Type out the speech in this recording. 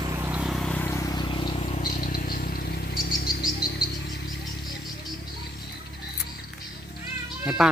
ꞋPa.